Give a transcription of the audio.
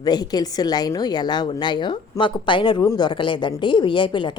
Vehicles line ఎలా ఉన్నాయో. మాకు పైన రూమ్ దొరకలేదండి. VIP letter.